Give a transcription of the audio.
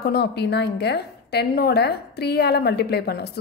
அப்படின்னா இங்கே 10ஓட 3ஆல் மல்டிப்ளை பண்ணோம்.